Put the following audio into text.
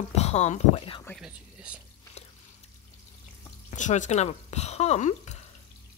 Pump. Wait, how am I going to do this? So it's going to have a pump.